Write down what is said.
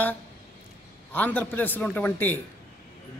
ఆంధ్రప్రదేశ్లో ఉన్నటువంటి